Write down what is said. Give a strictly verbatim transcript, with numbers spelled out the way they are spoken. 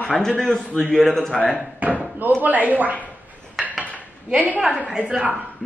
看起都有十月那个菜。萝卜来一碗，爷，你给我拿去筷子了啊。